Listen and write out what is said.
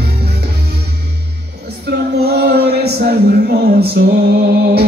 Nuestro amor es algo hermoso.